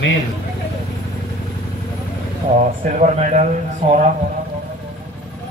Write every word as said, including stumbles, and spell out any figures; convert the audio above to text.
Male. Silver medal Saurabh.